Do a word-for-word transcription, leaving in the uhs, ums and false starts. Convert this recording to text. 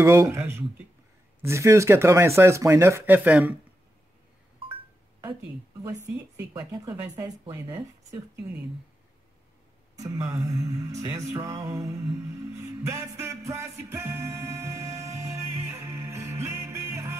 Google. Rajouter. Diffuse quatre-vingt-seize point neuf F M. Ok, voici C'est quoi quatre-vingt-seize point neuf sur TuneIn. Mighty strong. That's the price you pay. Leave behind.